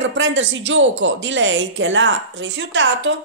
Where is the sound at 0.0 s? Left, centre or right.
Right.